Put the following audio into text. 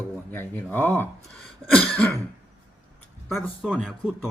ဂီၤညါအံၤန့ၣ်လီၤ. တၢ်ကစီၣ်န့ၣ် အခိၣ်တီ